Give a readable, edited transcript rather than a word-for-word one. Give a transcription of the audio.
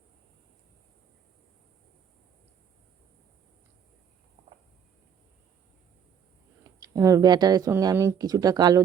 এবার ব্যাটারের সঙ্গে আমি কিছুটা কালো